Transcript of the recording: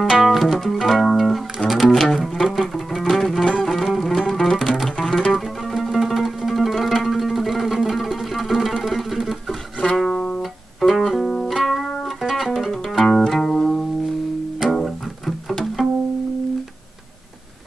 (no speech)